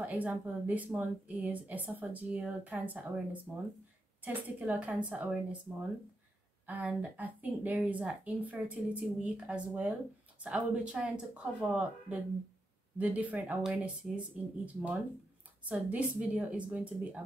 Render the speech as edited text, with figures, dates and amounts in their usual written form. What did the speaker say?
For example, this month is Esophageal Cancer Awareness Month, Testicular Cancer Awareness Month, and I think there is an infertility week as well. So I will be trying to cover the different awarenesses in each month. So this video is going to be